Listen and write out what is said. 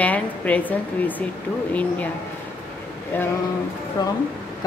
Present visit to India from.